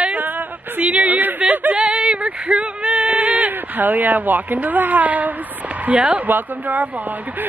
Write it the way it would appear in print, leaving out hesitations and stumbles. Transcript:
Senior year bid day recruitment. Hell yeah, walk into the house. Yep. Welcome to our vlog.